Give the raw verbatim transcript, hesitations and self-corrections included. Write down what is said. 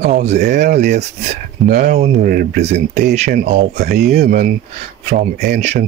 Of the earliest known representation of a human from ancient.